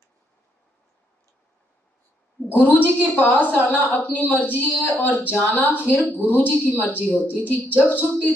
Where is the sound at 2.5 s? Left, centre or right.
Left.